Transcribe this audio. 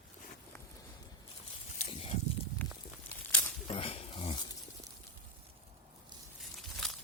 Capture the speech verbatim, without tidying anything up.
Такий.